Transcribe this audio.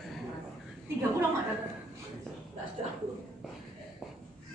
30 nggak dapat. Nggak tahu.